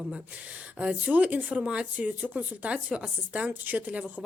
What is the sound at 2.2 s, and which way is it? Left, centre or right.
Speech, right.